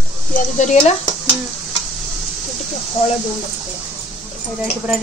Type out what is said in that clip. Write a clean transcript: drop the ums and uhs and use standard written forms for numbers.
ପିଆଜ ଜରିଗଲା, ଟିକେ ହଳଦୀ ଗୁଣ୍ଡ ପକେଇବା। ଏଇଟା ଏଠି ପୁରା।